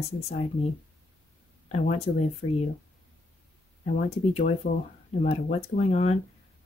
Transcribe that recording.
Inside me. I want to live for you. I want to be joyful no matter what's going on.